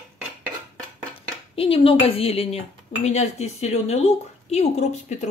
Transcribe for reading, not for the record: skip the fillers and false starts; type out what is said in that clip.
И немного зелени. У меня здесь зеленый лук и укроп с петрушкой.